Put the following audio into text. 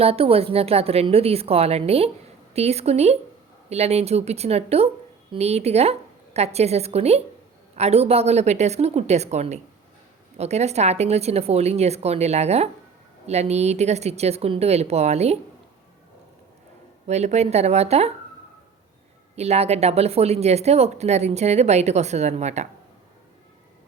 Cloth, original cloth రెండు తీసుకోవాలండి. తీసుకుని ఇలా నేను చూపించినట్టు నీట్గా కట్ చేసేసుకుని అడుగు భాగంలో పెట్టేసుకుని కుట్టేసుకోండి. ఓకేనా? స్టార్టింగ్లో చిన్న ఫోల్డింగ్ చేసుకోండి. ఇలాగా ఇలా నీట్గా స్టిచ్ చేసుకుంటూ వెళ్ళిపోవాలి. వెళ్ళిపోయిన తర్వాత ఇలాగ డబల్ ఫోల్డింగ్ చేస్తే 1.5 ఇంచ్ అనేది బయటకు వస్తుంది అనమాట.